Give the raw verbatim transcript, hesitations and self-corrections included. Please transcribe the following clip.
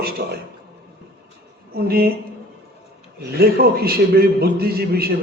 কষ্ট হয়। উনি লেখক হিসেবে, বুদ্ধিজীবী হিসেবে।